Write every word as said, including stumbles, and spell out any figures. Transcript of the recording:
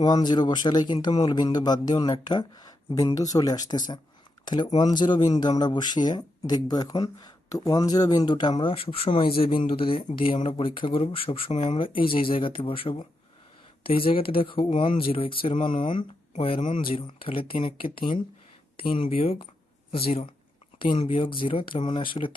One zero বসালেই কিন্তু মূল বিন্দু বাদ দিয়ে অন্য একটা বিন্দু চলে আসতেছে। তাহলে ওয়ান জিরো বিন্দু আমরা বসিয়ে দেখব এখন। তো ওয়ান জিরো বিন্দুটা আমরা সবসময় যে বিন্দুতে দিয়ে আমরা পরীক্ষা করব, সবসময় আমরা এই যে জায়গাতে বসাবো। তো এই জায়গাতে দেখো ওয়ান জিরো, এক্সের মান ওয়ান, ওয়াইয়ের মান জিরো, তাহলে তিন এককে তিন, তিন বিয়োগ জিরো, তিন বিয়োগ জিরো, তার মানে আসলে।